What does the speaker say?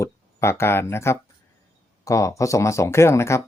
รปราการนะครับ ก็เขาส่งมา2เครื่องนะครับ